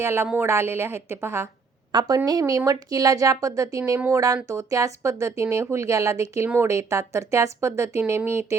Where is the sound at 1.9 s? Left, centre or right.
Right.